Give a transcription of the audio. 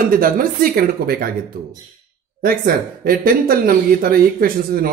ಬಂದಿದ್ದಾದ್ಮೇಲೆ C ಕಂಡುಕೋಬೇಕಾಗಿತ್ತು. ಯಾಕೆ sir 10th ಅಲ್ಲಿ ನಮ್ಗೆ ಈ ತರ ಈಕ್ವೇಶನ್ಸ್.